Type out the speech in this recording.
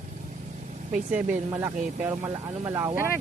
Phase 7, malaki, pero malawak.